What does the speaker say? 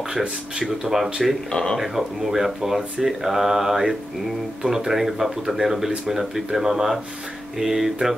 Okres przygotowawczy, jak mówią Polacy, a je puno treninga dva puta dnevno, bili smo i na pripremama i trenutno.